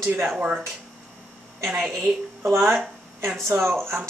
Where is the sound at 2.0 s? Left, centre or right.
Right.